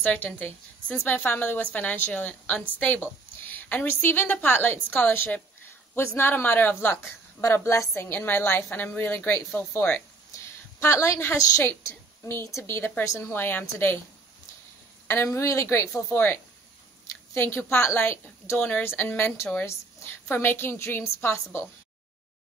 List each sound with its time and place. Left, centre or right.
0.0 s a woman's voice: left
10.8 s a woman's voice: left
12.3 s a woman's voice: left
15.2 s a woman's voice: left